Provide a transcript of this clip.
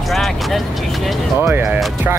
Track, it doesn't do shit. Oh yeah. Track.